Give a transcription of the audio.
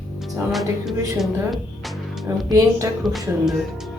জামাটি খুবই সুন্দর এবং প্রিন্টটা খুব সুন্দর।